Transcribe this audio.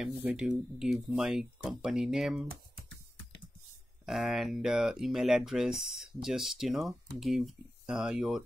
I'm going to give my company name and email address. Just give your